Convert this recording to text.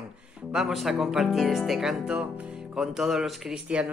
Vamos a compartir este canto con todos los cristianos.